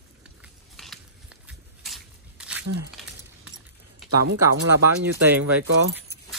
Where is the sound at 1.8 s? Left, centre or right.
Centre.